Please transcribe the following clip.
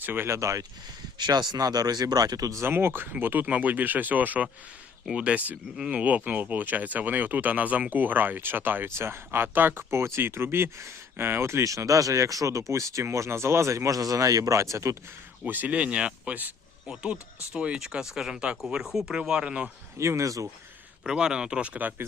Виглядають. Зараз треба розібрати тут замок, бо тут, мабуть, більше всього, що у десь, ну, лопнуло, виходить. Вони отут на замку грають, шатаються. А так по цій трубі отлично. Даже якщо, допустим, можна залазити, можна за неї братися. Тут усилення ось отут стоїчка, скажімо так, уверху приварено і внизу. Приварено трошки так під.